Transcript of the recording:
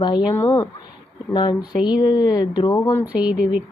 பயமோ? நான் செய்தது துரோகம் செய்துவிட்டு.